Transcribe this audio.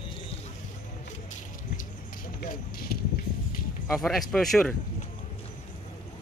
Overexposure.